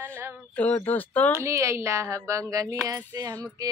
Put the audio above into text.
तो दोस्तों, ले अइला है बंगलिया से हमके।